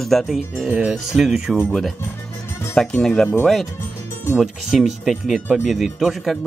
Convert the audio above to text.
С датой следующего года. Так иногда бывает. Вот к 75 лет Победы тоже как бы.